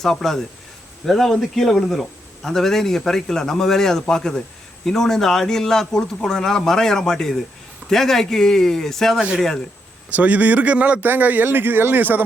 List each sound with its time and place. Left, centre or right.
0.0 s a man's voice: centre
10.1 s speech: right